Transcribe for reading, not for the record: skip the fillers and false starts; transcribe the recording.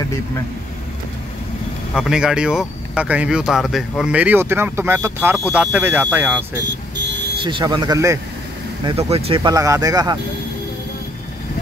Deep में अपनी गाड़ी हो कहीं भी उतार दे, और मेरी होती ना तो मैं तो थार कुदाते हुए जाता यहाँ से। शीशा बंद कर ले, नहीं तो कोई छेपा लगा देगा।